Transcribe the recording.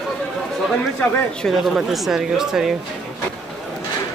Şöyle domatesleri göstereyim.